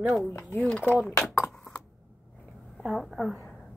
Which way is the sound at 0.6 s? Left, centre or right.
Centre.